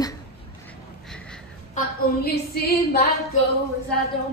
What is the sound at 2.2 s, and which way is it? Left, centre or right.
Female singing, left.